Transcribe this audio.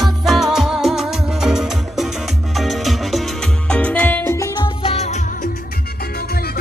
Mentirosa, no vuelvas.